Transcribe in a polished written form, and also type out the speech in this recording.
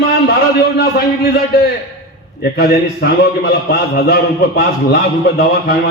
भारत योजना सांगितली जाते. एखाद्याने सांगावं की मला 5,000 रुपये, 5 लाख रुपये दवाखान्यामध्ये.